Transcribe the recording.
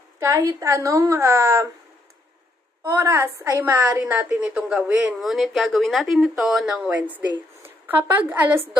Kahit anong oras ay maaari natin itong gawin. Ngunit gagawin natin ito ng Wednesday. Kapag alas